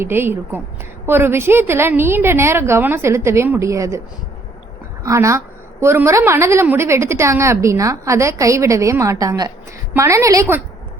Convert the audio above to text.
இருக்கும். ஒரு விஷயத்தில் நீண்ட நேரம் கவனம் செலுத்தவே முடியாது. ஆனால் ஒரு முறை மனதில் முடிவு எடுத்துட்டாங்க அப்படின்னா அதை கைவிடவே மாட்டாங்க. மனநிலை.